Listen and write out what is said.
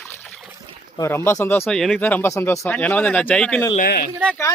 ரொம்ப சந்தோஷம். எனக்கு தான் ரொம்ப சந்தோஷம். ஏன்னா வந்து நான் ஜெயிக்கணும் இல்லை.